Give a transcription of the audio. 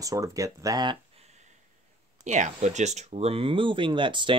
Sort of get that. Yeah, but just removing that stand.